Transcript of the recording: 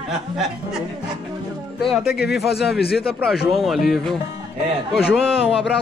Tem até que vir fazer uma visita pra João ali, viu? É. Ô João, um abraço.